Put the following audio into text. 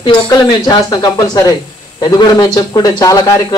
ప్రతి ఒక్కరు మేము చేస్తాం కంపల్సరీ. అది కూడా మేము చెప్పుకుంటే చాలా కార్యక్రమాలు.